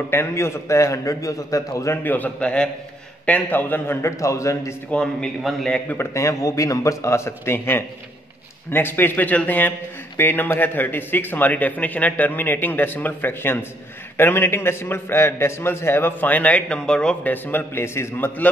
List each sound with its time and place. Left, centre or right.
0.1 s a man's voice: left
2.0 s a man's voice: left
4.2 s a man's voice: left
4.9 s a man's voice: centre
5.4 s a man's voice: centre
5.9 s a man's voice: left; by 17.2 s centre
17.2 s a man's voice: left